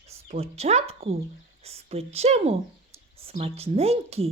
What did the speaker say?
Спочатку спечемо смачненькі.